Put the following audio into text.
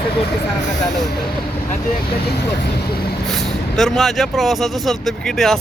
गोटे सरांना झालं होतं आणि ते एकदा. तर माझ्या प्रवासाचं सर्टिफिकेट हे.